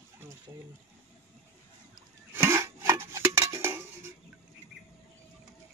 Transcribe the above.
Style.